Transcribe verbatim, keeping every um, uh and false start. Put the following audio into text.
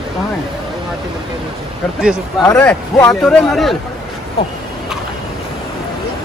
कहाँ है? करते हैं। अरे वो आ तो रहे नारियल।